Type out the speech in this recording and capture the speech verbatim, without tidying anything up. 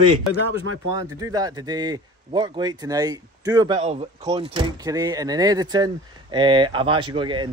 Now, that was my plan, to do that today, work late tonight, do a bit of content creating and editing. Uh, I've actually got to get in.